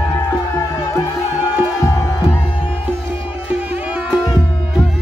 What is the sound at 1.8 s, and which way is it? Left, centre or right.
Music, left.